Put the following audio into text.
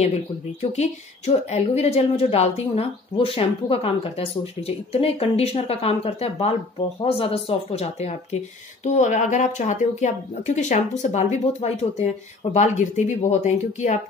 है बिल्कुल भी, क्योंकि जो aloe vera gel में जो डालती हूँ ना वो शैम्पू का काम करता है। सोच लीजिए इतने कंडीशनर का काम करता है, बाल बहुत ज़्यादा सॉफ्ट हो जाते हैं आपके। तो अगर आप चाहते हो कि आप, क्योंकि शैम्पू से बाल भी बहुत वाइट होते हैं और बाल गिरते भी बहुत हैं, क्योंकि आप।